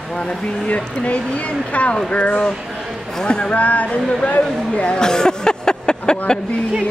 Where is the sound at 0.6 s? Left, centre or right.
Left.